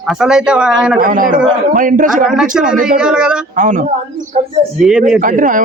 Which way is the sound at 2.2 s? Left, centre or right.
Centre.